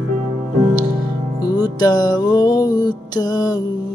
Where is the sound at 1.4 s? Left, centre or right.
Centre.